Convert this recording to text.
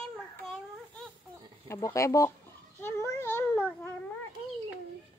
Ebok-ebok.